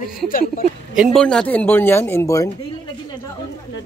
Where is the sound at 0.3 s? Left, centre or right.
Left.